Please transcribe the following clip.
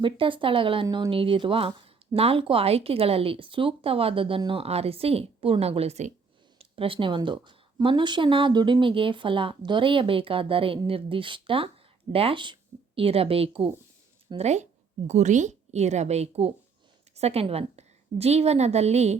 ಬಿಟ್ಟ ಸ್ಥಳಗಳನ್ನು ನೀಡಿರುವ ನಾಲ್ಕು ಆಯ್ಕೆಗಳಲ್ಲಿ ಸೂಕ್ತವಾದದನ್ನು ಆರಿಸಿ ಪೂರ್ಣಗೊಳಿಸಿ. ಪ್ರಶ್ನೆ 1: ಮನುಷ್ಯನ ದುಡಿಮೆಗೆ ಫಲ ದೊರೆಯಬೇಕಾದರೆ ನಿರ್ದಿಷ್ಟ ಡ್ಯಾಶ್ ಇರಬೇಕು, ಅಂದರೆ ಗುರಿ ಇರಬೇಕು. ಸೆಕೆಂಡ್ ಒನ್, ಜೀವನದಲ್ಲಿ.